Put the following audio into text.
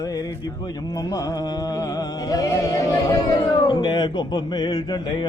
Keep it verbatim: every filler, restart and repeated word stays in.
போய் அம்மா இந்த கொம்பு மேல் சண்டை.